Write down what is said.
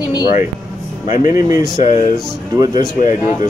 Right. My mini me says, do it this way, I do it this.